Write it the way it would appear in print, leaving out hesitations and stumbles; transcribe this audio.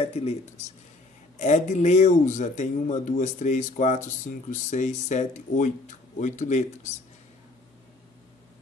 Letras. Edileuza tem 1, 2, 3, 4, 5, 6, 7, 8. 8 letras.